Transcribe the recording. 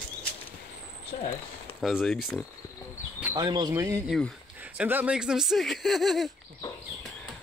Cześć. Ale zajebisty. Animals may eat you. And that makes them sick.